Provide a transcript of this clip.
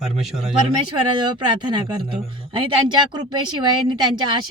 परमेश्वराजवळ प्रार्थना करतो आणि त्यांच्या कृपेशिवाय आणि त्यांच्या.